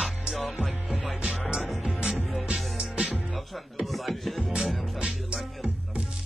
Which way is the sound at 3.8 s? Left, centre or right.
Centre.